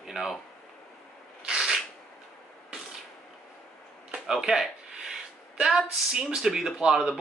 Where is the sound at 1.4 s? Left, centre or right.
Centre.